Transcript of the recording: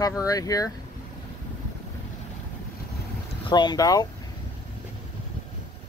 Cover right here, chromed out.